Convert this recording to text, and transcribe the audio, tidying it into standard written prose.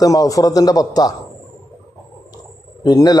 മഗ്ഫിറത്തിന്റെ 10. പിന്നെ.